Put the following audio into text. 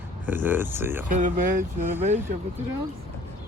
Дивіться я. Що робить, що робить, я потерявся.